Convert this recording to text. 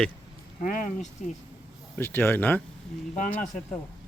হ্যাঁ, মিষ্টি। মিষ্টি হয় না? বাংলাদেশে তো।